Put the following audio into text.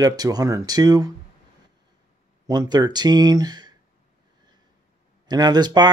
Up to 102, 113. And now this box